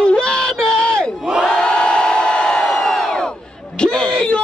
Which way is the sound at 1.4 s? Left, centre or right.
Left.